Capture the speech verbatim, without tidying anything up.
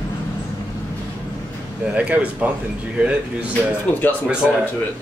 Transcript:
Yeah, that guy was bumping. Did you hear it? He was, uh, This one's got some color to it.